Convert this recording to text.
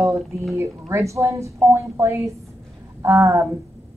The Ridgeland polling place.